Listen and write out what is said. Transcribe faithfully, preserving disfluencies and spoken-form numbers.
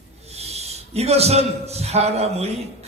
이것은 사람의